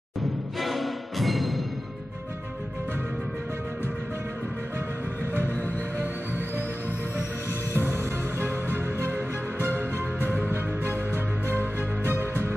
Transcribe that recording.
(no speech)